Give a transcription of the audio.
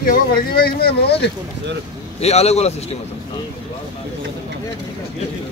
हवा भर गई भाई इसमें मनोज। ये अलग वाला सिस्टम है सर।